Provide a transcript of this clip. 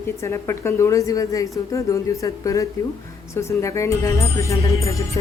की चला पटकन 2च दिवस जायचं होतं, 2 दिवसात परत येऊ. सो संध्याकाळी निघाला प्रशांत आणि प्राजक्ता.